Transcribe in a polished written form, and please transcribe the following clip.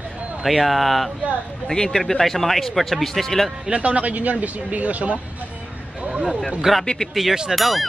Kaya nag-interview tayo sa mga expert sa business. Ilang taon na kayo, Junior, negosyo mo? Oh, grabe, 50 years na daw.